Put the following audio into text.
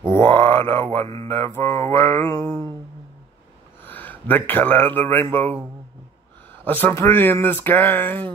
What a wonderful world. The color of the rainbow are so pretty in the sky.